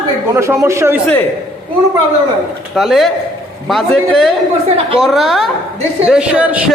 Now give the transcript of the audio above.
কোনো সমস্যা হইছে? কোনো প্রবলেম নাই। তাহলে বাজেটে করা দেশের।